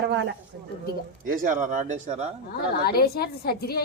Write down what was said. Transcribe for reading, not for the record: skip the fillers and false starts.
కొద్దిగా. వేసారా? రాడ్ వేసారా? రాడేశారు, సర్జరీ.